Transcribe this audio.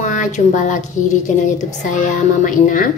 Jumpa lagi di channel YouTube saya, Mama Ina.